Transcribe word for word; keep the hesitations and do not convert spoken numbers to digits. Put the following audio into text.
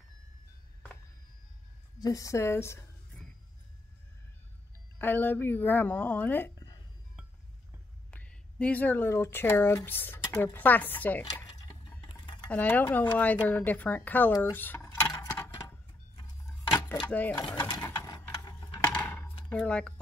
This says, I love you, Grandma, on it. These are little cherubs. They're plastic. And I don't know why they're different colors, but they are. They're like